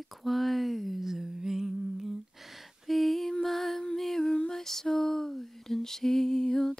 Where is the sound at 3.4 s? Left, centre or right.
Centre.